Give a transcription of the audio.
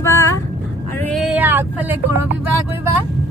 বা আৰু এইয়া আগফালে কৰবী বা কৰিবা।